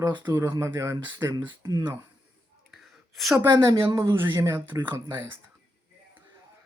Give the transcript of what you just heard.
Prostu rozmawiałem z tym, no, z Chopinem i on mówił, że Ziemia trójkątna jest.